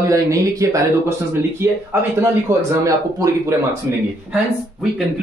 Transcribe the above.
Line नहीं लिखी है, पहले दो क्वेश्चंस में लिखी है। अब इतना लिखो, एग्जाम में आपको पूरे के पूरे मार्क्स मिलेंगे। Hence we.